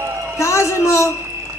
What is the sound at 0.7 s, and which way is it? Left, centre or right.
Speech, left.